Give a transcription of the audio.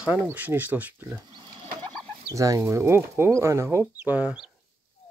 Qani u kishi nechta ochibdilar? Zang bo'yi. Oho, ana hoppa.